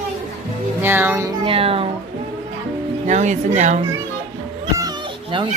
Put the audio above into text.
냐옹 냐옹 냐옹 있어 냐옹. 냐옹.